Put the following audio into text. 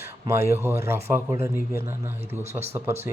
మా యెహోవా రఫా కూడా నీవే నాన్న. ఇదిగో స్వస్థపరచు.